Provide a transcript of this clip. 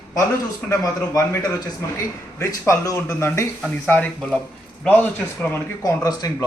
పళ్ళు చూసుకుంటే మాత్రం 1 మీటర్ వచ్చేసి మనకి రిచ్ పళ్ళు ఉంటుందండి. అండ్ ఈ సారీ బ్లౌజ్ వచ్చేసి కూడా మనకి కాంట్రాస్టింగ్.